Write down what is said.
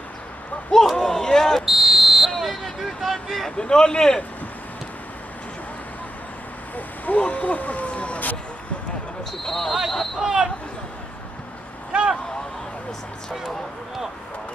Yeah! Adinoli!